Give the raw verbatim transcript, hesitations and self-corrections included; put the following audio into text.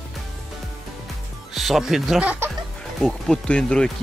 Sa pi ndro, u këput të ndro.